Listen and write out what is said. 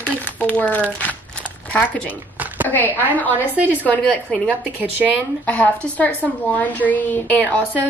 For packaging. Okay, I'm honestly just going to be like cleaning up the kitchen. I have to start some laundry and also